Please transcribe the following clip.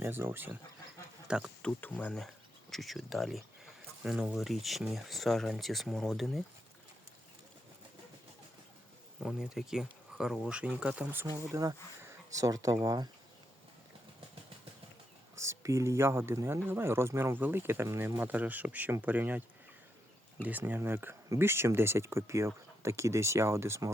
Не зовсім. Так, тут у мене чуть-чуть далі минулорічні саджанці смородини. Вони такі хорошенька там смородина, сортова. Спілі ягоди, ну я не знаю, розміром великі, там нема навіть щоб з чим порівняти. Десь, мабуть, як більш ніж 10 копійок, такі десь ягоди смородини.